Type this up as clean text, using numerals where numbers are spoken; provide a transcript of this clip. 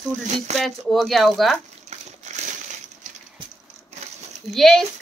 Suit dispatch हो गया होगा। ये।